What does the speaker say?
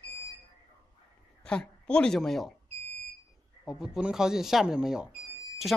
看玻璃就没有，我不能靠近，下面就没有。这上。